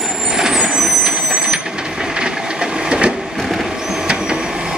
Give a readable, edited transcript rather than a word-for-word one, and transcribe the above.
(no speech)